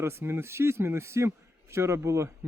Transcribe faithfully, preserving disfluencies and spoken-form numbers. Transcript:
Зараз мінус шість, мінус сім. Вчора було.